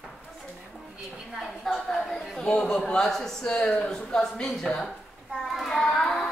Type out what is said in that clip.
Vouă vă place să jucați mingea? Da.